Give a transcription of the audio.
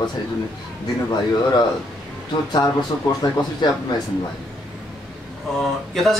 पछाडि जुन दिनुभयो र त्यो 4 वर्ष कोर्सलाई कसरी चाहिँ अप्टिमाइजेसन भयो? यता।